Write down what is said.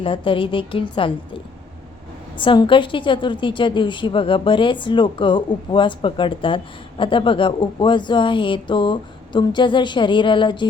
तरी देखील चालते. संकष्टी चतुर्थीच्या दिवशी बघा बरेच लोक उपवास पकडतात. आता बघा, उपवास जो आहे तो तुमच्या जर शरीराला जे